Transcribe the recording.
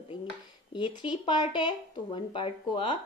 देंगे। ये 3 पार्ट है तो 1 पार्ट को आप।